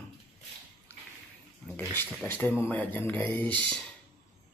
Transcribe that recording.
Guys, takas tayo mamaya dyan, guys.